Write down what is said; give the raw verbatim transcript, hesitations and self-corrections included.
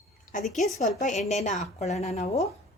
ಅದಕ್ಕೆ ಸ್ವಲ್ಪ ಎಣ್ಣೆನ ಹಾಕ್ಕೊಳ್ಳೋಣ ನಾವು.